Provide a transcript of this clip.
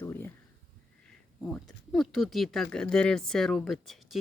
От. Ну, тут їй так деревце робить.